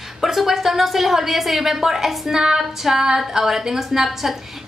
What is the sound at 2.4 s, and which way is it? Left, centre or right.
Female singing, right.